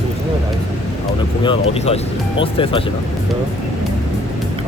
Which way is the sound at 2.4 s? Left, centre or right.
Centre.